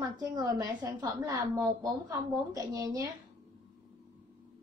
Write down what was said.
Mặc trên người mã sản phẩm là 1404 cả nhà nhé.